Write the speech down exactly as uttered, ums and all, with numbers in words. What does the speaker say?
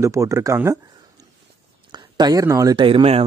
போட்டிருக்காங்க. டயர் நாலு டயருமே.